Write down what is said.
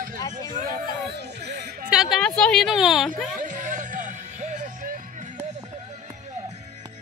Os caras estavam sorrindo ontem.